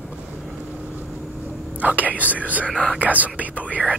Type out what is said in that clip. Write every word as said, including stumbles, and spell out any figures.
Okay, Susan, I uh, got some people here at